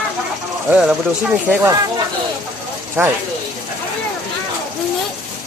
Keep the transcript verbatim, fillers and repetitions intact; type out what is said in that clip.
เออ เราไปดูซิมีเค้กป่ะ ใช่ นี่